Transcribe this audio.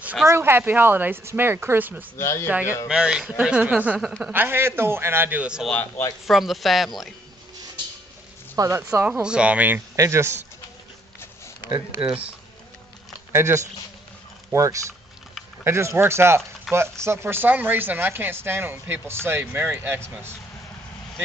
Screw happy holidays. It's Merry Christmas. There you Dang it. Merry Christmas. I hate though, and I do this a lot, like from the family. Like that song. So I mean, it just works. It just works out. But so for some reason, I can't stand it when people say Merry Xmas.